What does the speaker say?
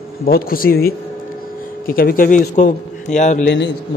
बहुत खुशी हुई कि कभी कभी उसको यार लेने।